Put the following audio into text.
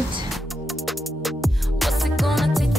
What's it gonna take?